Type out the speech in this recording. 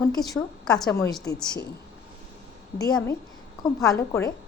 এখন কিছু কাঁচামরিচ দিচ্ছি, দিয়ে আমি খুব ভালো করে।